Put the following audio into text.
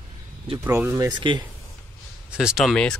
जो प्रॉब्लम है इसकी सिस्टम है।